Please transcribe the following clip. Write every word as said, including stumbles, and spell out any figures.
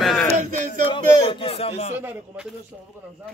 Sali Nzambe. Eso na recommande nyonso na maboko na Nzambe.